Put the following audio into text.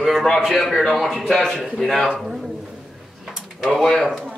Whoever brought you up here don't want you touching it, you know. Oh well.